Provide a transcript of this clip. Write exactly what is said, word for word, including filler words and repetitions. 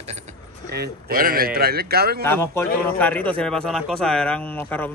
Este, Bueno, en el trailer caben unos- Estábamos cortos unos carritos, si me pasaron unas cosas, eran unos carros.